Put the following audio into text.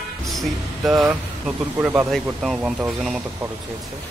সিটটা নতুন করে বাধাই করতে আমার 1000-এর মতো খরচ হয়েছে।